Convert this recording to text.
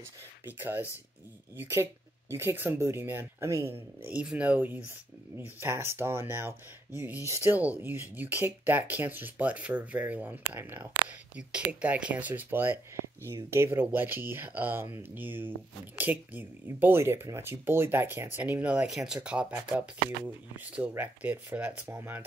Because you kick some booty, man. I mean, even though you've passed on now, you kicked that cancer's butt for a very long time now. You kicked that cancer's butt. You gave it a wedgie. You bullied it pretty much. You bullied that cancer, and even though that cancer caught back up with you, you still wrecked it for that small amount.